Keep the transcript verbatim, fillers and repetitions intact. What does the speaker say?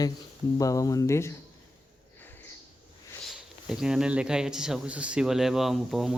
বাবা মন্দির। এখানে লেখাই আছে সব কিছু, শিবালয় বাবা।